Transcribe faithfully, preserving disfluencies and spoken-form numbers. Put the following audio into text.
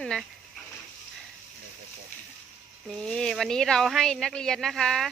นะ นี่วันนี้เราให้นักเรียนนะคะ